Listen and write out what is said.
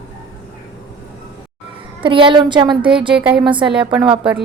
तर या लोणच्यामध्ये जे काही मसाले आपण वापरले.